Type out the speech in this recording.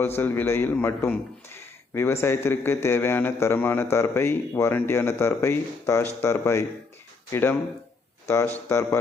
Wholesale விலையில் மட்டும். விவசாயத்திற்கு தேவையான தரமான தார்ப்பை, வாரண்டியான தார்ப்பை, தாஷ் தார்ப்பாய். இடம் தாஷ் தார்பால்.